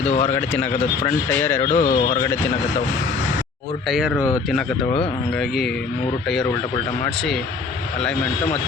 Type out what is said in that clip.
ಇದು ಹೊರಗಡೆ ತಿನ್ನಕತ್ತದ. Front tyre ಎರಡು ಹೊರಗಡೆ ತಿನ್ನಕತ್ತಾವ. ಮೂರು ಟೈಯರ್ ತಿನ್ನಕತ್ತಾವ. ಹಂಗಾಗಿ ಮೂರು ಟೈಯರ್ ಉಲ್ಟಾ ಪುಲ್ಟಾ ಮಾಡಿಸಿ ಅಲೈನ್ಮೆಂಟ್ ಮತ್ತು.